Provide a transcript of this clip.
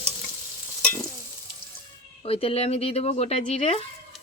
ওই তেলে আমি দিয়ে দেবো গোটা জিরে।